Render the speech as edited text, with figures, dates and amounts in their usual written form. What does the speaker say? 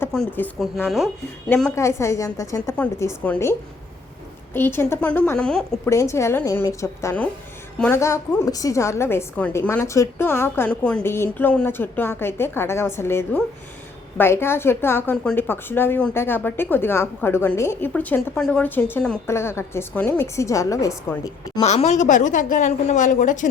చింతపండు తీసుకుంటున్నాను. నిమ్మకాయ సైజ్ అంత చింతపండు తీసుకోండి. ఈ చింతపండు మనము ఇప్పుడు ఏం చేయాలో నేను మీకు చెప్తాను. మునగాకు మిక్సీ జార్లో వేసుకోండి. మన చెట్టు ఆకు అనుకోండి, ఇంట్లో ఉన్న చెట్టు ఆకు అయితే కడగవసరం లేదు. బయట చెట్టు ఆకు అనుకోండి, పక్షులు అవి ఉంటాయి కాబట్టి కొద్దిగా ఆకు కడుగండి. ఇప్పుడు చింతపండు కూడా చిన్న చిన్న ముక్కలుగా కట్ చేసుకొని మిక్సీ జార్లో వేసుకోండి. మామూలుగా బరువు తగ్గాలనుకున్న వాళ్ళు కూడా.